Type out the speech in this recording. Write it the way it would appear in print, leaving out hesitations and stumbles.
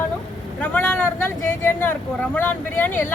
ரமலானா இருந்தாலும் ஜே ஜேன்னு தான் இருக்கும். ரமலான் பிரியாணி.